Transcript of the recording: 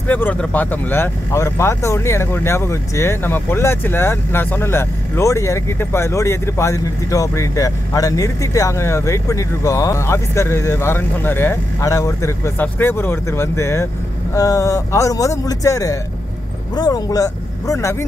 Subscriber ஒருத்தர் பார்த்தோம்ல, அவரை பார்த்த உடனே எனக்கு ஒரு ஞாபகம் வச்சு, நம்ம பொள்ளாச்சியில் நான் சொன்னல லோடு இறக்கிட்டு லோடு ஏற்றிட்டு பாதி நிறுத்திட்டோம் அப்படின்ட்டு. அட நிறுத்திட்டு அங்கே வெயிட் பண்ணிட்டு இருக்கோம். ஆஃபீஸ்காரர் இது வரேன்னு சொன்னார். அட ஒருத்தர் சப்ஸ்கிரைபர் ஒருத்தர் வந்து அவர் முத முழிச்சாரு, ப்ரோ உங்களை ப்ரோ நவீன்.